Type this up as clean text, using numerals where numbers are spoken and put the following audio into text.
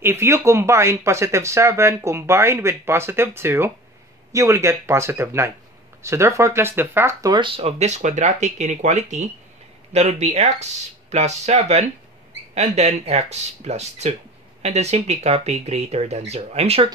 If you combine positive 7 combined with positive 2, you will get positive 9. So therefore, class, the factors of this quadratic inequality, that would be x plus 7 and then x plus 2. And then simply copy greater than 0. I'm sure,